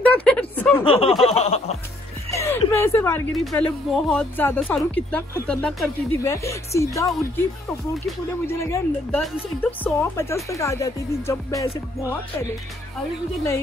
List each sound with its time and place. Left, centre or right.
0.0 s a sound: centre
0.8 s speech: centre
1.2 s chuckle: centre
2.3 s speech: centre
8.5 s speech: centre